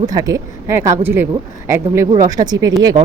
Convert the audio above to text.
থাকে, হ্যাঁ, কাগজি লেবু, একদম লেবুর রসটা চিপে দিয়ে।